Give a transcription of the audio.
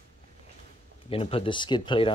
You're gonna put the skid plate